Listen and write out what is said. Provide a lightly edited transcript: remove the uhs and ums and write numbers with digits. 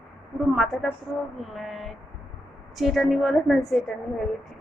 পুরো মাথাটা পুরো চেটানি বলে না, চেটানি হয়ে গেছিলো।